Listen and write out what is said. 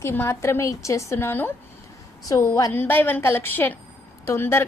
మాత్రమే ఇచ్చేస్తున్నాను. So one by one collection తొందరగా.